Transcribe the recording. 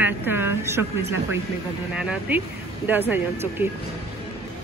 Hát sok víz lefolyik még a Dunán addig, de az nagyon cuki.